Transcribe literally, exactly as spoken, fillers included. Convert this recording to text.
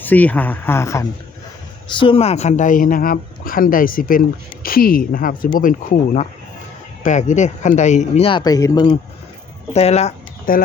สี่ห้าห้าคัน ส่วนมากคันใดนะครับ คันใดสิเป็นขี้นะครับสิบ่เป็นคู่เนาะ แปลกอยู่เด้คันใดวิญญาไปเห็นเบิ่ง แต่ละแต่ละ